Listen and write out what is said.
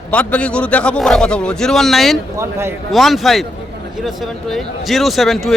বাদ বাকি গরু দেখাবো, পরে কথা বলবো। 019 15 15 0728 072।